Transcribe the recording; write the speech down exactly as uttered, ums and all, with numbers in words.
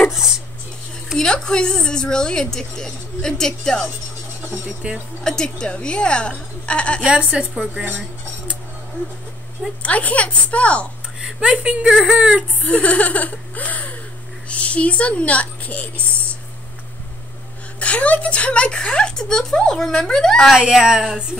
You know, Quizizz is really addicted. Addictive. Addictive? Addictive, yeah. I, I, You have such poor grammar. I can't spell. My finger hurts. She's a nutcase. Kind of like the time I cracked the pool, remember that? Ah, yeah. That was